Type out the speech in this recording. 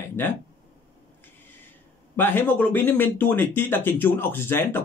ណា។ បាទ hemoglobin នេះមានតួនាទីដឹកជញ្ជូនអុកស៊ីហ្សែនទៅ។